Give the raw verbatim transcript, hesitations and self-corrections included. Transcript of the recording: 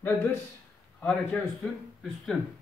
Nedir? Hareke üstün, üstün.